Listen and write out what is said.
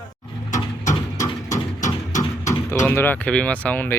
তো বন্ধুরা, খেপিমা সাউন্ড।